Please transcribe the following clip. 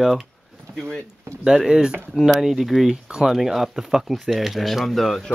Go. Do it. That is 90 degree climbing up the fucking stairs, man. Show him the.